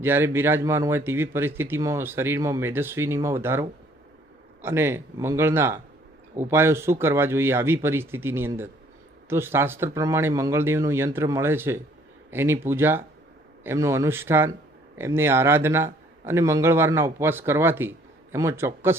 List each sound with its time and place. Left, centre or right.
0.0 s a man's voice: centre